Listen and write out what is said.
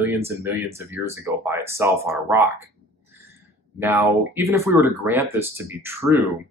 Millions and millions of years ago by itself on a rock. Now, even if we were to grant this to be true,